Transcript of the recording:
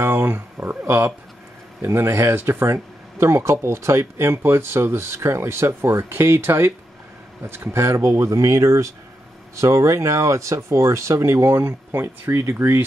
Down or up, and then it has different thermocouple type inputs. So this is currently set for a K type. That's compatible with the meters. So right now it's set for 71.3 degrees.